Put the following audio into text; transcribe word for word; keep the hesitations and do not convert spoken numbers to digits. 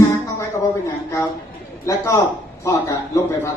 างเอาไว้ก็บ่เป็นอย่างครับ แล้วก็พ่อกะลงไปพัก